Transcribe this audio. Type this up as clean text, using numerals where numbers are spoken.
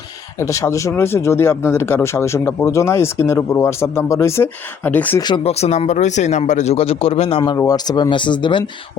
একটা সাজেশন রয়েছে। যদি আপনাদের কারো সাজেশনটা প্রয়োজন হয়, স্ক্রিনের উপর হোয়াটসঅ্যাপ নাম্বার রয়েছে আর ডিসক্রিপশন বক্সে নাম্বার রয়েছে, এই নাম্বারে যোগাযোগ করবেন, আমার হোয়াটসঅ্যাপে মেসেজ দেবেন।